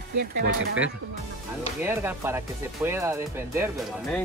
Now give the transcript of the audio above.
Porque pesa. A don Edgar para que se pueda defender, ¿verdad? Amén.